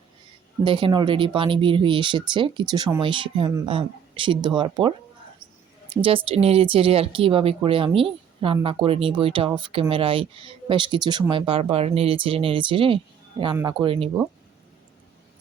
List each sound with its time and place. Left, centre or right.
0.6 s speech: centre